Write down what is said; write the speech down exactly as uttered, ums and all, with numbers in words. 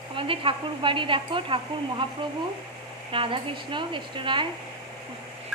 আমাদের ঠাকুর বাড়ি দেখো, ঠাকুর মহাপ্রভু রাধাকৃষ্ণ কৃষ্ণরায়।